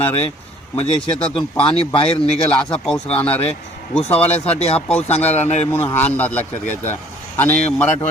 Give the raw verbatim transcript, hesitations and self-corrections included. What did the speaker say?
आहे. म्हणजे शेतातून पाणी बाहेर निघेल असा पाऊस राहणार आहे. ऊसावाल्यासाठी हा पाऊस चांगला राहणार आहे, म्हणून हा अंदाज लक्षात घ्यायचा. आणि मराठवाड्या.